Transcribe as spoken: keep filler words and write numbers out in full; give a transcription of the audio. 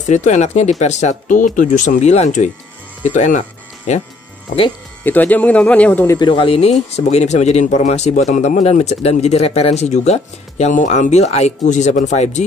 Itu enaknya di versi satu tujuh sembilan cuy. Itu enak ya. Oke, itu aja mungkin teman-teman ya untuk di video kali ini. Semoga ini bisa menjadi informasi buat teman-teman dan dan menjadi referensi juga yang mau ambil iQOO Z tujuh lima G.